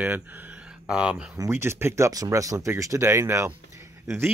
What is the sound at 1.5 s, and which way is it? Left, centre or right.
Speech, right.